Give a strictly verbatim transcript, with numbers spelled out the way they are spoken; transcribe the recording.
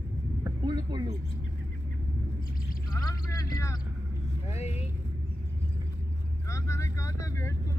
पुल पुल्लू सारा लपेट लिया। नहीं यार, मैंने कहा था वेट करो।